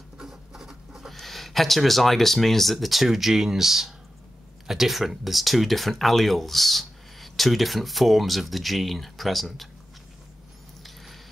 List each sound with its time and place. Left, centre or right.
0.2 s speech: centre